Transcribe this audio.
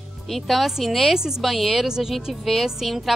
Então, assim, nesses banheiros a gente vê assim, um